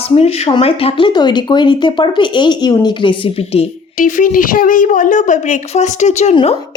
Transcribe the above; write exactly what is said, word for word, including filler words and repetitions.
Minute সময় থাকলে তৈরি করে নিতে পারবে এই ইউনিক রেসিপিটি। টিফিন হিসাবেই বলো বা ব্রেকফাস্টের জন্য।